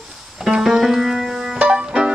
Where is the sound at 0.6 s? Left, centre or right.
Centre.